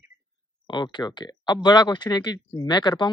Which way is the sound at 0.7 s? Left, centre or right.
Left.